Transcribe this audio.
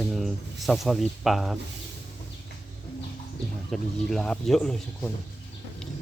เป็นซาฟารีพาร์ค จะมียีราฟเยอะเลยทุกคน